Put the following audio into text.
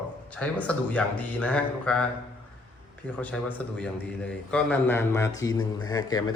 ใช้วัสดุอย่างดีนะฮะลูกค้า พี่เขาใช้วัสดุอย่างดีเลย ก็นานๆมาทีหนึ่งนะฮะแกไม่